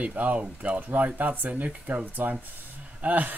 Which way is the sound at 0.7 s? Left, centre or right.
Right.